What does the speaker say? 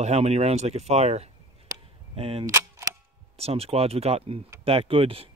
How many rounds they could fire. And some squads have gotten that good.